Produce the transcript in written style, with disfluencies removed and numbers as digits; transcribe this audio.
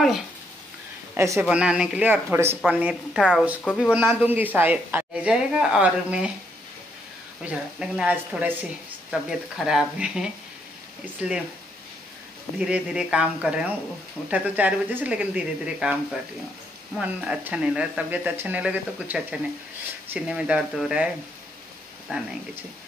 ऐसे बनाने के लिए। और थोड़े से पनीर था उसको भी बना दूंगी, शायद आ जाएगा। और मैं लेकिन आज थोड़ा सी तबीयत ख़राब है इसलिए धीरे धीरे काम कर रही हूँ। उठा तो 4 बजे से, लेकिन धीरे धीरे काम कर रही हूँ। मन अच्छा नहीं लगा, तबीयत अच्छा नहीं लगे तो कुछ अच्छा नहीं, सीने में दर्द हो रहा है, पता नहीं कुछ।